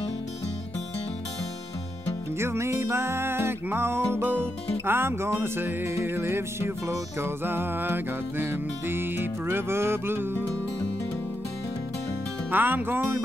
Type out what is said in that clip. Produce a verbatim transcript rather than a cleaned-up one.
Give me back my old boat, I'm gonna sail if she'll float, 'cause I got them deep river blues. I'm going.